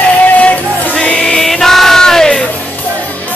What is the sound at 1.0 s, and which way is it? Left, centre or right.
Music, centre.